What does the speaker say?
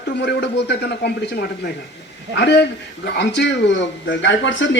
मोरे एवढं बोलताय, त्यांना कॉम्पिटिशन वाटत नाही का? अरे, आमचे गायकवाड सर.